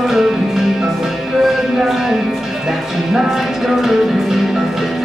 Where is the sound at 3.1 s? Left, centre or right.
Centre.